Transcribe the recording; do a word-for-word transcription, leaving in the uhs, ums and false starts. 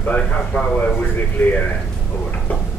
By half hour will be clear. Over.